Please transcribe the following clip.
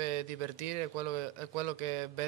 Divertire, è quello che.